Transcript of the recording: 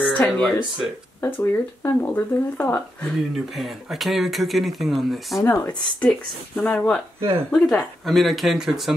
10 years. Like 6. That's weird. I'm older than I thought. We need a new pan. I can't even cook anything on this. I know, it sticks no matter what. Yeah. Look at that. I mean, I can cook some.